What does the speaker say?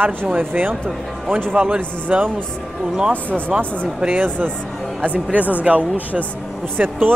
De um evento onde valorizamos as nossas empresas, as empresas gaúchas, o setor.